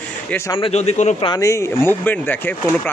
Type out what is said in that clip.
এর সামনে যদি কোনো প্রাণী মুভমেন্ট দেখে, কোনো।